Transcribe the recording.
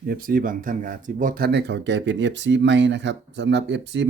FC บางท่านก็อาจสิบ่ทันได้เข้าใจเป็น FC ใหม่นะครับสำหรับ FC